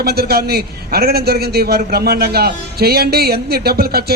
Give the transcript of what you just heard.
ముఖ్యమంత్రి గారిని అడగడం జరిగింది. వారు బ్రహ్మాండంగా చేయండి, ఎన్ని డబ్బులు ఖర్చు.